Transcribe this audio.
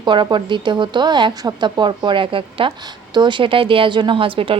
পরপর দিতে হতো, এক সপ্তাহ পর পর এক একটা। তো সেটাই দেওয়ার জন্য হসপিটাল।